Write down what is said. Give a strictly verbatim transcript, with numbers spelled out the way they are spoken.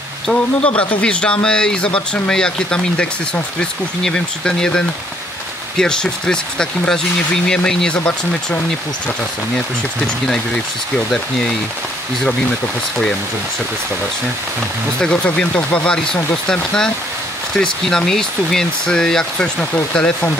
To no dobra, to wjeżdżamy i zobaczymy, jakie tam indeksy są wtrysków i nie wiem, czy ten jeden pierwszy wtrysk w takim razie nie wyjmiemy i nie zobaczymy, czy on nie puszcza czasem, nie? To się wtyczki najwyżej wszystkie odepnie i, i zrobimy to po swojemu, żeby przetestować, nie? Bo z tego co wiem, to w Bawarii są dostępne wtryski na miejscu, więc jak coś, no to telefon.